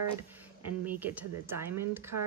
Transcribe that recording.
And make it to the diamond card.